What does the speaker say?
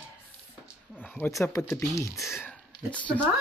What's up with the beads? It's the vibe.